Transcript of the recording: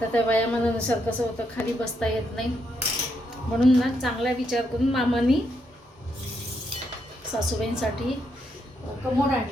तर त्या वयामानानुसार कसं होतं, खाली बसता येत नाही, म्हणून ना चांगला विचार करून मामानी सासूबाईंसाठी कमोड आणली.